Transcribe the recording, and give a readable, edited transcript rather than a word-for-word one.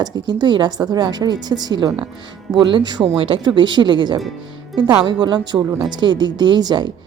আজকে কিন্তু এই রাস্তা ধরে আসার ইচ্ছে ছিল না, বললেন সময়টা একটু বেশি লেগে যাবে, কিন্তু আমি বললাম চলুন আজকে এদিক দিয়েই যাই।